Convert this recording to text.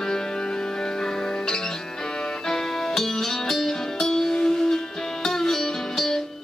(no speech)